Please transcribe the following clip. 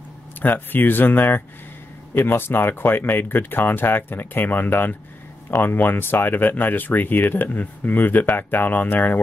That fuse in there, it must not have quite made good contact, and it came undone on one side of it, and I just reheated it and moved it back down on there, and it